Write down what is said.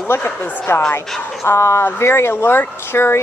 Look at this guy. Very alert, curious.